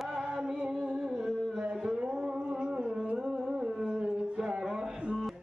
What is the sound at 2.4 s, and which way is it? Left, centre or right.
Music, centre.